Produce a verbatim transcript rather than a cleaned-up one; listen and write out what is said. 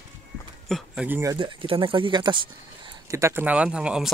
Uh, lagi nggak ada. Kita naik lagi ke atas. Kita kenalan sama Om.